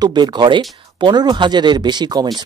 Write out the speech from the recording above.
মন্তব্যের ঘরে 15,000-এর বেশি কমেন্টস।